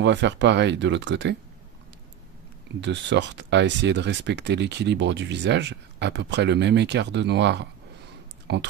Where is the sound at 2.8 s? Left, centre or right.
Right.